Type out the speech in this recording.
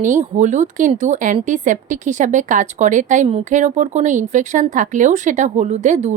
হলুদ কিন্তু অ্যান্টিসেপটিক হিসাবে কাজ করে, তাই মুখের ওপর কোনো ইনফেকশান থাকলেও সেটা হলুদে দূর।